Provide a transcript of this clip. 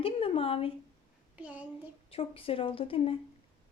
Değil mi mavi? Beğendim. Çok güzel oldu değil mi?